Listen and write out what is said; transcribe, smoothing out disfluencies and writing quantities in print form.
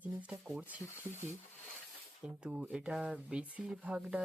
জিনিসটা করছি ঠিকই, কিন্তু এটা বেশিরভাগটা।